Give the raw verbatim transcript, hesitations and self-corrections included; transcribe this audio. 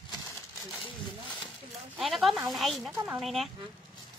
Đây nó có màu này, nó có màu này nè.